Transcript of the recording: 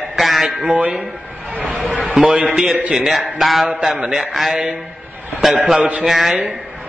កាចមួយ មួយទៀតជាអ្នកដើរតែម្នាក់ឯងទៅផ្លូវឆ្ងាយ។